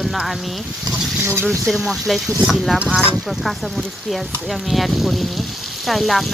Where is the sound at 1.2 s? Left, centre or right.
Right.